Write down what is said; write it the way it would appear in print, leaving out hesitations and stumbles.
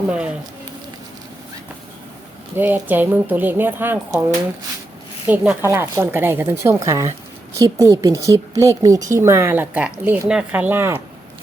มา เดี๋ยวแอดใจเมืองตัวเลขแนวทางของ เลขนาคราชก่อนก็ได้ก็ต้องชมค่ะ คลิปนี้เป็นคลิปเลขมีที่มาละกะเลขนาคราช